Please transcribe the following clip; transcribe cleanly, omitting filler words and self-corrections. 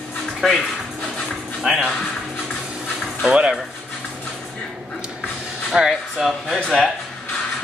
It's crazy. I know. But whatever. Alright, so there's that.